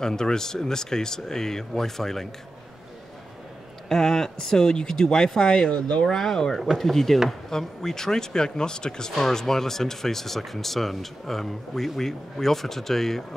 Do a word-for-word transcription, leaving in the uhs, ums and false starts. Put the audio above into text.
And there is, in this case, a Wi-Fi link. Uh, so you could do Wi-Fi or LoRa, or what would you do? Um, we try to be agnostic as far as wireless interfaces are concerned. Um, we, we, we offer today